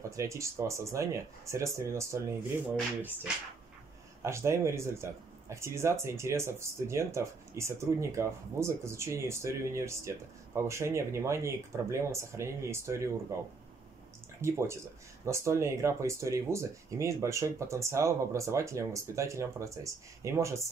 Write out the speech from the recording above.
Патриотического сознания средствами настольной игры «Мой университет». Ожидаемый результат. Активизация интересов студентов и сотрудников вуза к изучению истории университета, повышение внимания к проблемам сохранения истории УрГАУ. Гипотеза. Настольная игра по истории вуза имеет большой потенциал в образовательном и воспитательном процессе и может